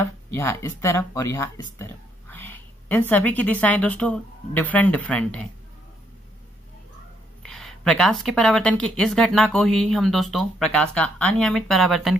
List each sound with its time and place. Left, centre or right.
0.4 s a woman's voice: centre
7.4 s a woman's voice: centre